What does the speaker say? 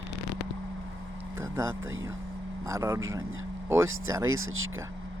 Та датою народження. Ось ця рисочка.